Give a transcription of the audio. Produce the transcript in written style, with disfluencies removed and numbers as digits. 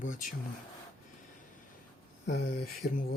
Бачимо фірмову.